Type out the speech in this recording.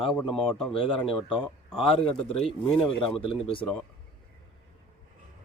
நாகப்பட்டினம் மாவட்டம் வேதாரண்யம் வட்டம் ஆறுகட்டுத்துறை மீனவ கிராமத்துலேருந்து பேசுகிறோம்.